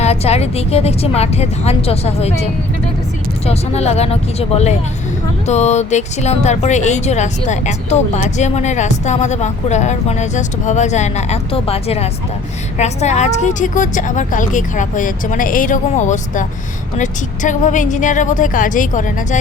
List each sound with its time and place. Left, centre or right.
0.0 s speech: left
3.4 s a woman's voice: left